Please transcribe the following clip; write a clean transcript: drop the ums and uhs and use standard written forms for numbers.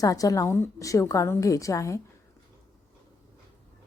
साचा लावून शेव काढून घ्यायची आहे.